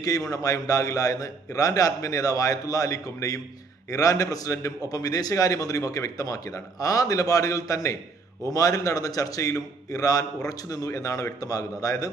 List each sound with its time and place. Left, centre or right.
0.0 s a man's voice: left